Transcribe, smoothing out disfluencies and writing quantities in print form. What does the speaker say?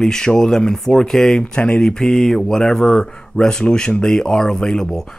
Show them in 4K, 1080p, whatever resolution they are available.